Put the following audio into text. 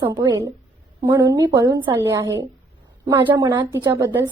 संपवेल म्हणून मी पळून चालले आहे. माझ्या मनात तिच्याबद्दल.